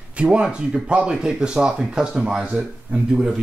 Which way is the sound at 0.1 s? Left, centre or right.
Centre.